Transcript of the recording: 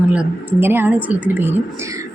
ഇങ്ങനെയാണ് ഈ സ്ഥലത്തിന്റെ പേര്.